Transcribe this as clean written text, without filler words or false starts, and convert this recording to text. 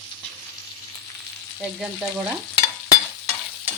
Egg అంతా కూడా.